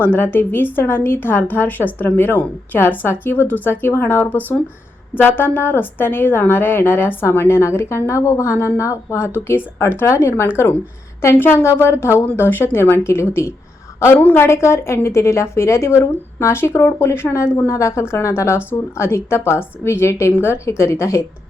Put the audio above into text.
15 ते 20 जणांनी धारधार शस्त्र मिरवून चारचाकी व दुचाकी वाहनावर बसून जाताना रस्त्याने जाणाऱ्या येणाऱ्या सामान्य नागरिकांना व वाहनांना वाहतुकीस अडथळा निर्माण करून त्यांच्या अंगावर धावून दहशत निर्माण केली होती. अरुण गाडेकर यांनी दिलेल्या फिर्यादीवरून नाशिक रोड पोलीस ठाण्यात गुन्हा दाखल करण्यात आला असून अधिक तपास विजय टेमगर हे करीत आहेत.